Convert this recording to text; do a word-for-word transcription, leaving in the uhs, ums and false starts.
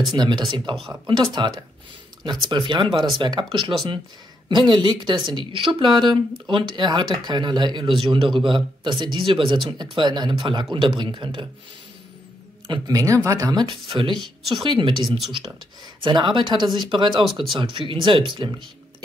Damit das eben auch habe. Und das tat er. Nach zwölf Jahren war das Werk abgeschlossen. Menge legte es in die Schublade und er hatte keinerlei Illusion darüber, dass er diese Übersetzung etwa in einem Verlag unterbringen könnte. Und Menge war damit völlig zufrieden mit diesem Zustand. Seine Arbeit hatte sich bereits ausgezahlt, für ihn selbst nämlich.